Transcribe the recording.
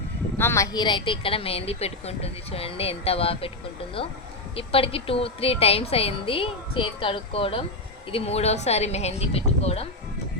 మా మహీర్ అయితే ఇక్కడ మెహందీ పెట్టుకుంటుంది చూడండి, ఎంత బాగా పెట్టుకుంటుందో. ఇప్పటికి 2-3 టైమ్స్ అయింది చేతి కడుక్కోవడం, ఇది మూడోసారి మెహందీ పెట్టుకోవడం.